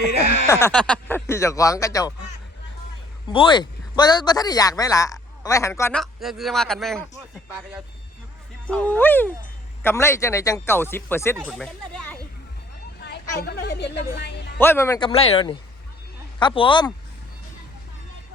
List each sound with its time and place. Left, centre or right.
0.4 s speech: centre
3.3 s speech: centre
8.7 s speech: centre
13.0 s speech: left
14.6 s speech: centre